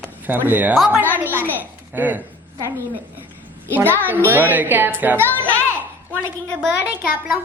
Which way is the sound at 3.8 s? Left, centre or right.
Right.